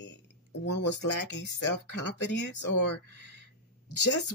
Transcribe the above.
One was lacking self-confidence or just